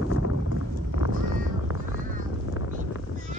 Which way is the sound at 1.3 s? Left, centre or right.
Left.